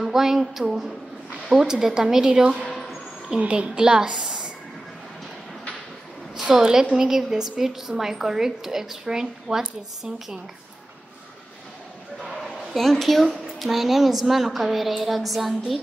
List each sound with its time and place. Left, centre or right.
0.0 s speech: centre
2.7 s a sound: centre
3.3 s a woman's voice: right
6.5 s speech: centre
13.0 s a woman's voice: centre